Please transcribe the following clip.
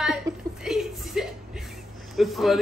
5, 6, 7. It's funny.